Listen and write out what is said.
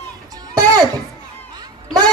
तळ्यात.